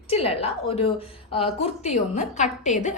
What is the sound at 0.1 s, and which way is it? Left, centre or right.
A woman's voice, centre.